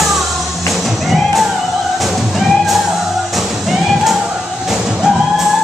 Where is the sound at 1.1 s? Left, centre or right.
Centre.